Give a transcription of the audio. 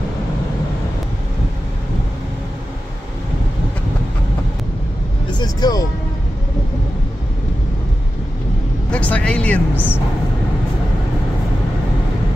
This is cool. Looks like aliens.